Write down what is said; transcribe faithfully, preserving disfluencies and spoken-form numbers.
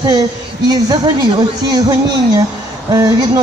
І взагалі оці гоніння відносно.